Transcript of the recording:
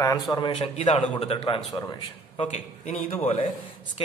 Transformation ഇതാണ് കൊടുത്ത transformation. Okay, ഇനി ഇതുപോലെ.